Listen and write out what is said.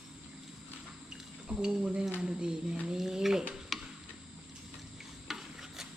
โอ้เนื้อดูดีแม่นี่